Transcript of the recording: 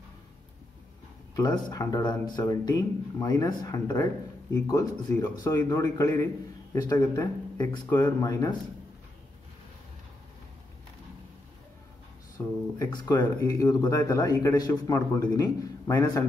Plus 117 minus 100 equals 0. So ಇದು ನೋಡಿ ಕಳೀರಿ, ಎಷ್ಟಾಗುತ್ತೆ? X square minus, so x square ಇದು ಗೊತ್ತಾಯ್ತಲ್ಲ, ಈ ಕಡೆ ಶಿಫ್ಟ್ ಮಾಡ್ಕೊಂಡಿದ್ದೀನಿ, ಮೈನಸ್.